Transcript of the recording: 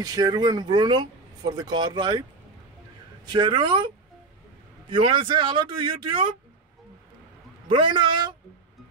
Sheru and Bruno for the car ride. Sheru, you want to say hello to YouTube? Bruno!